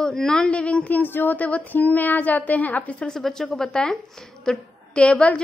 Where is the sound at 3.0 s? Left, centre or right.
Centre.